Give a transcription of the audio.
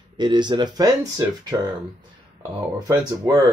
It is an offensive term or offensive word.